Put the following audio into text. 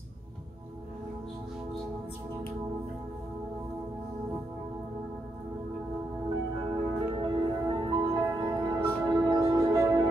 (no speech)